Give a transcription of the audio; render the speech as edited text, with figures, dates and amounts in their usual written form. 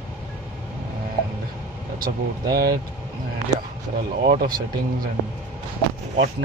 And that's about that. And yeah, there are a lot of settings and what.